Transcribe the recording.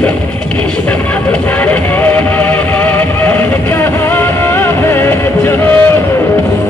हमने कहा है जो।